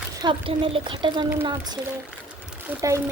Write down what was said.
সাবধানে লেখাটা যেন না ছেড়ে, ওটাই।